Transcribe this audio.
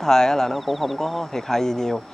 Thai là nó cũng không có thiệt hại gì nhiều.